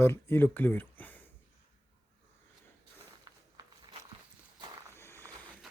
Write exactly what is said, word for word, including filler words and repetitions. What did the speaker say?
ഈ ലുക്കിൽ വരും.